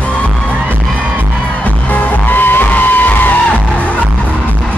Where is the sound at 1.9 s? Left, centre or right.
Left.